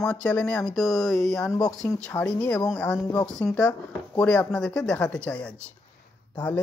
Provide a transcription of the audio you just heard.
আমার চ্যানেলে আমি তো এই আনবক্সিং ছাড়িনি এবং আনবক্সিংটা করে আপনাদেরকে দেখাতে চাই আজ। তাহলে।